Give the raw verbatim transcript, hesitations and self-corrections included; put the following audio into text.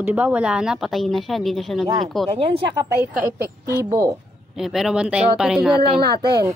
'Di ba wala na, patay na siya, hindi na siya naglikot. Yan, ganyan siya kapay ka-epektibo. Eh, pero bantayan pa rin so, titignan natin. Lang natin.